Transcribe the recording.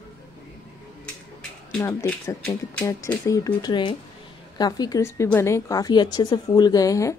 आप देख सकते हैं कितने अच्छे से ये टूट रहे हैं, काफ़ी क्रिस्पी बने, काफ़ी अच्छे से फूल गए हैं।